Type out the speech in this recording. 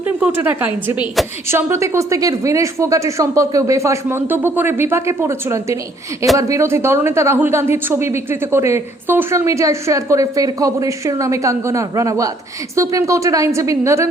Supreme কোর্টের এক আইনজীবী। সম্প্রতি কুস্তিগীর ভিনেশ ফোগাটের সম্পর্কেও বেফাঁস মন্তব্য করে বিপাকে পড়েছিলেন তিনি। এবার বিরোধী দলনেতা রাহুল গান্ধীর ছবি বিকৃত করে সোশ্যাল মিডিয়ায় শেয়ার করে ফের খবরের শিরোনামে কঙ্গনা রানাওয়াত। সুপ্রিম কোর্টের আইনজীবী নরেন্দ্র